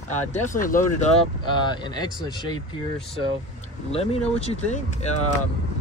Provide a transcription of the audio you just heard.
Definitely loaded up, in excellent shape here. So let me know what you think.